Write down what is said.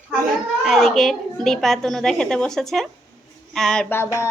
আর এদিকে দীপা তনুদা খেতে বসেছে, আর বাবা।